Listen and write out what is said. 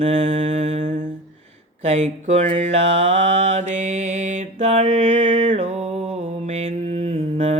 കൈക്കൊള്ളാതെ തള്ളുമെന്ന്.